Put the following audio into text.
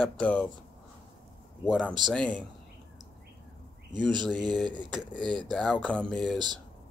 Depth of what I'm saying, usually the outcome is